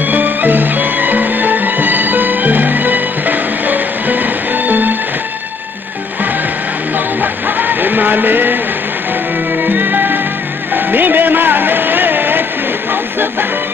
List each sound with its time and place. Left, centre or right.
0.0 s music: right
7.2 s music: right
9.6 s music: right
12.9 s train: right